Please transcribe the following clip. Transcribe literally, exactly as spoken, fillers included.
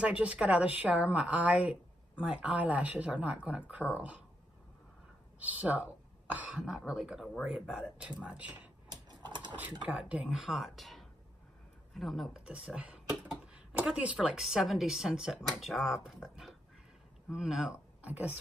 I just got out of the shower. My eye, my eyelashes are not gonna curl. So I'm not really gonna worry about it too much. It's too goddamn hot. I don't know what this is. I got these for like seventy cents at my job, but I don't know. I guess